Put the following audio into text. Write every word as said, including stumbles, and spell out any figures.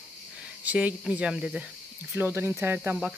Şeye gitmeyeceğim dedi. Flow'dan internetten bak.